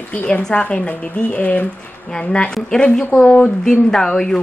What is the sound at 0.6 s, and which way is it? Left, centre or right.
Speech, left.